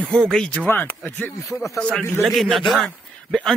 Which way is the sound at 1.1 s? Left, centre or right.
Left.